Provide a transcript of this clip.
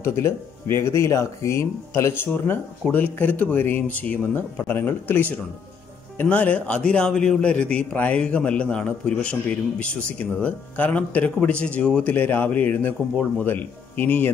മൊത്തത്തിൽ വേഗതയിലാക്കുകയും തലച്ചോറിന് കൂടുതൽ കരുത്തു പകരുകയും ചെയ്യുമെന്ന് പഠനങ്ങൾ തെളിയിച്ചിട്ടുണ്ട്. എന്നാൽ അതിരാവിലെയുള്ള രതി പ്രായോഗികമല്ലെന്നാണ് ഭൂരിപക്ഷം പേരും വിശ്വസിക്കുന്നത്. കാരണം തിരക്ക് പിടിച്ച ജീവിതത്തിലെ രാവിലെ എഴുന്നേൽക്കുമ്പോൾ മുതൽ ഇനി